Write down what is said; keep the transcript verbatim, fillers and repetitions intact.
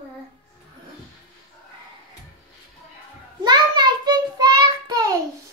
Mama, ich bin fertig.